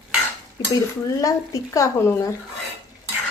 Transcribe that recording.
இப்போ இது ஃபுல்லாக திக்காகணுங்க.